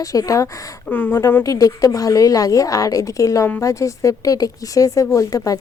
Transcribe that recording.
সেটা মোটামুটি দেখতে ভালোই লাগে। আর এদিকে লম্বা যে শেপটা, এটা কিসের শেপ বলতে পারছি।